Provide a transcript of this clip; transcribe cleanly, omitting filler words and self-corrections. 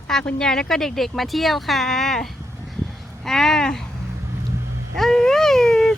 พาคุณยายแล้วก็เด็กๆมาเที่ยวค่ะ เอ้ย